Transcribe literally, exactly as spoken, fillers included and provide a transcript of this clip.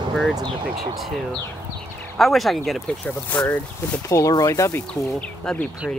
Birds in the picture too. I wish I could get a picture of a bird with the Polaroid. That'd be cool. That'd be pretty.